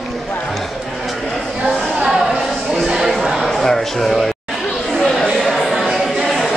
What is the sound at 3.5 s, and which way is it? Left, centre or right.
Speech, centre.